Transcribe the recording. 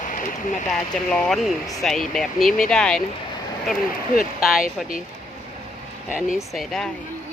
ธรรมดาจะร้อนใส่แบบนี้ไม่ได้นะ ต้นพืชตายพอดี แต่อันนี้ใส่ได้